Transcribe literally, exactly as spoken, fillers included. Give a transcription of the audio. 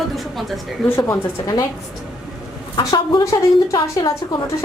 দুশো পঞ্চাশ টাকা। দুশো পঞ্চাশ টাকা। নেক্সট। আর সবগুলোর সাথে কিন্তু টার্সেল আছে, কোনোটার।